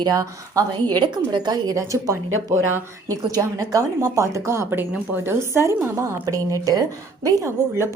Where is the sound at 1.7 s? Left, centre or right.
Right.